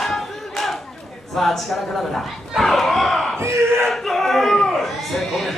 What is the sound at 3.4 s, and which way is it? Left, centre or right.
Battle cry, right.